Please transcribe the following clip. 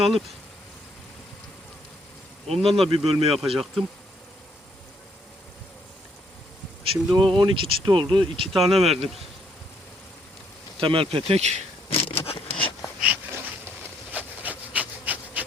Alıp ondan da bir bölme yapacaktım. Şimdi o 12 çit oldu. 2 tane verdim. Temel petek.